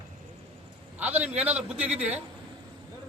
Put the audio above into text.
ಆದ್ರೆ ನಿಮ್ಗೆ ಏನಾದ್ರು ಬುದ್ಧಿ ಆಗಿದೆಯೇ?